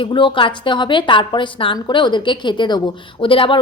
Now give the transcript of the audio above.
সেগুলোও কাচতে হবে, তারপরে স্নান করে ওদেরকে খেতে দেবো। ওদের আবার।